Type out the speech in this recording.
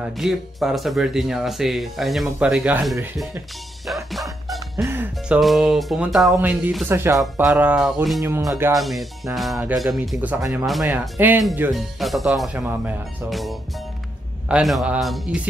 Gift para sa birthday niya kasi ayaw niya magparegalo eh. So, pumunta ako ngayon dito sa shop para kunin yung mga gamit na gagamitin ko sa kanya mamaya. And yun, tatatuan ko siya mamaya. So, easy.